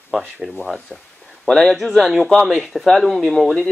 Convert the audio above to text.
Baş verir bu hadisə. Və la yacuzu an yuqama ihtifalun bi mevlidi.